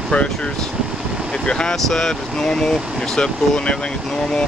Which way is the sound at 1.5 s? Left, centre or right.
Left.